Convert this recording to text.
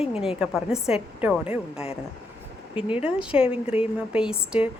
ഇങ്ങനെയൊക്കെ പറഞ്ഞ് സെറ്റോടെ ഉണ്ടായിരുന്നു. പിന്നീട് shaving cream, paste.